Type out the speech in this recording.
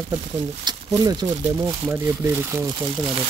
பார்க்கறதுக்கு கொஞ்சம் பொருள் வச்சு ஒரு டெமோக்கு மாதிரி எப்படி இருக்கும் சொல்லிட்டு நிறைய.